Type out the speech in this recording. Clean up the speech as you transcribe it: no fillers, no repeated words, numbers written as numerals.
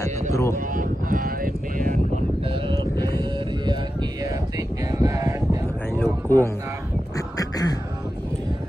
អនុគ្រោះ កន្លែងលោកគួង។